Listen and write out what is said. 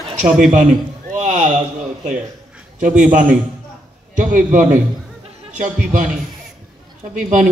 Chubby Bunny. Wow, that was really clear. Chubby Bunny. Chubby Bunny. Chubby Bunny. Chubby Bunny.